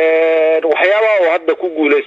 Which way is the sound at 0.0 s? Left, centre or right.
Centre.